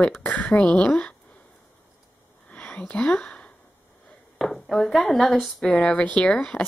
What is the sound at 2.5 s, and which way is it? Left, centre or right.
Whispering, left.